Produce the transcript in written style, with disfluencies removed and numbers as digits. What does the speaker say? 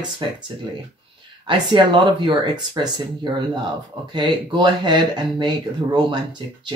Unexpectedly. I see a lot of you are expressing your love, okay? Go ahead and make the romantic